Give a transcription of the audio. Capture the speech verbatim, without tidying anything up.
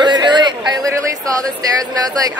Literally, I literally saw the stairs and I was like,